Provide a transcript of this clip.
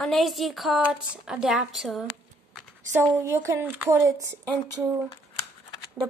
An SD card adapter, so you can put it into the